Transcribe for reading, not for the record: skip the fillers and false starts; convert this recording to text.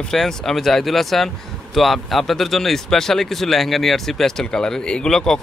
Friends, আমি জাহিদুল হাসান। তো আপনাদের জন্য স্পেশালি কিছু লেহেঙ্গা নিয়ে আসছি প্যাস্টেল কালারের। এগুলো কখনো